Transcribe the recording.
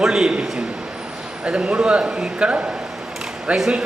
Hold చేయించింది. అయితే ఇక్కడ రైస్ మిల్.